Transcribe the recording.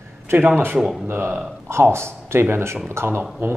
这张呢是我们的 house，这边呢是我们的 condo。我们。